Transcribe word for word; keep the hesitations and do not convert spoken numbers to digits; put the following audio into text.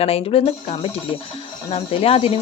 അതിന്റെ ഉള്ളിൽ നിൽക്കാൻ പറ്റില്ല. ഒന്നാമത്തേൽ അതിനും.